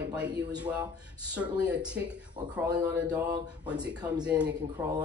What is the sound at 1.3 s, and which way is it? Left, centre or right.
Speech, centre.